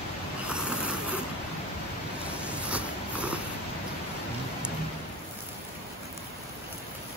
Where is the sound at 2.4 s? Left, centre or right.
Centre.